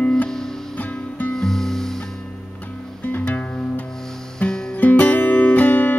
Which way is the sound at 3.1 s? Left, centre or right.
Left.